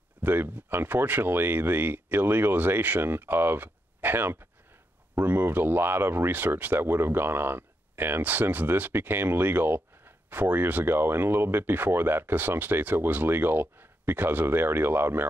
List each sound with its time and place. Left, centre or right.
0.2 s speech: right